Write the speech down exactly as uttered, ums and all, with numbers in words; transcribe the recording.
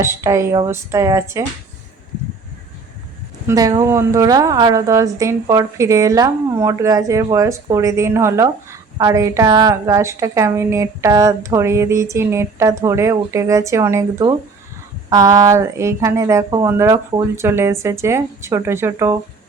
গাছটা এই অবস্থায় আছে। দেখো বন্ধুরা, আরও দশ দিন পর ফিরে এলাম। মোট গাছের বয়স কুড়ি দিন হলো। আর এটা গাছটাকে আমি নেটটা ধরিয়ে দিয়েছি, নেটটা ধরে উঠে গেছে অনেক দূর। আর এইখানে দেখো বন্ধুরা, ফুল চলে এসেছে ছোট ছোট।